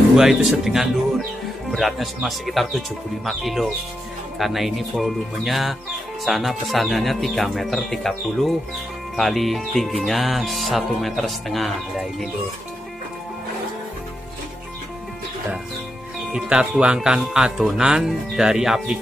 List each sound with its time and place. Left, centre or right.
0.1 s speech: centre
9.2 s speech: centre
16.3 s speech: right